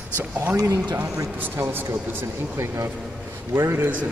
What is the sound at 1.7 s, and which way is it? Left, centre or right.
Speech, right.